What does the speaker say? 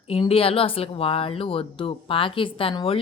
ఇండియాలో అసలు వాళ్ళు వద్దు, పాకిస్తాన్ వాళ్ళు.